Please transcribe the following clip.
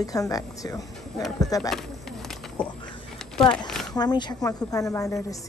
We come back to. I'm gonna put that back. Cool. But let me check my coupon binder to see.